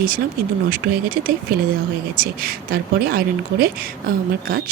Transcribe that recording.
দিয়েছিলাম, কিন্তু নষ্ট হয়ে গেছে, তাই ফেলে দেওয়া হয়ে গেছে। তারপরে আয়রন করে আমার কাজ।